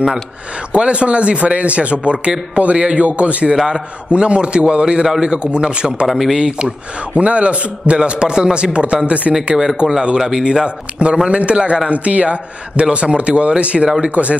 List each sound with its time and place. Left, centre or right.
0.7 s a man's voice: right
6.0 s speech: centre
6.3 s speech: centre
7.2 s speech: right
9.3 s speech: centre
9.8 s speech: right
11.9 s a man's voice: right